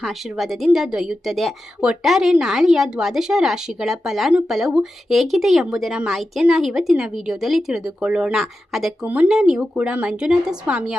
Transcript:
ಆಶೀರ್ವಾದದಿಂದ ದೊರೆಯುತ್ತದೆ. ಒಟ್ಟಾರೆ ನಾಳೆಯ ದ್ವಾದಶ ರಾಶಿಗಳ ಫಲಾನುಫಲವು ಹೇಗಿದೆ ಎಂಬುದರ ಮಾಹಿತಿಯನ್ನು ಇವತ್ತಿನ ವಿಡಿಯೋದಲ್ಲಿ ತಿಳಿದುಕೊಳ್ಳೋಣ. ಅದಕ್ಕೂ ಮುನ್ನ ನೀವು ಕೂಡ ಮಂಜುನಾಥ ಸ್ವಾಮಿಯ